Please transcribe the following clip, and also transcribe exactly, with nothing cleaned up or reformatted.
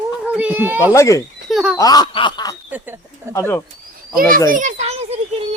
ভাল লাগে? আসো, আমরা যাই।